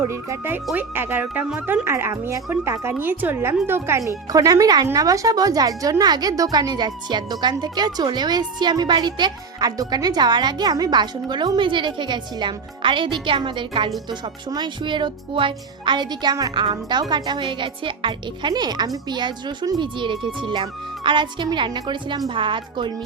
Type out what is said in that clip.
ঘড়ির কাঁটায় ওই 11টা মতন। আর আমি এখন টাকা নিয়ে চললাম দোকানে। এখন আমি রান্না বসাবো, যার জন্য আগে দোকানে যাচ্ছি। আর দোকান থেকে চলেও এসেছি আমি বাড়িতে। আর দোকানে যাওয়ার আগে আমি বাসনগুলোও মেজে রেখে গেছিলাম। আর এদিকে আমাদের কালু তো সবসময় শুয়ে রোদ পোয়ায়। আর এদিকে আমার আমটাও কাটা হয়ে গেছে। আর এখানে আমি পেঁয়াজ রসুন ভিজিয়ে রেখেছিলাম। আর আজকে আমি রান্না করেছিলাম ভাত, কলমি।